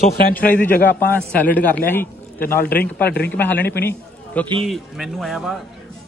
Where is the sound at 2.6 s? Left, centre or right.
Left.